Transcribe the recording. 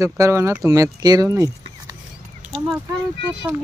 કરવાનું હતું, મેં કર્યું નહીં. તમારે કરવું તો તમે.